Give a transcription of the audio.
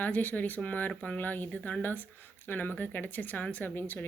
ராஜேஸ்வரி சும்மா இருப்பாங்களா? இது தாண்டா நமக்கு கிடைச்ச சான்ஸ் அப்படின்னு சொல்லி.